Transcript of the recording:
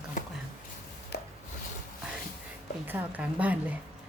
กลางๆ กินข้าวกลางบ้านเลย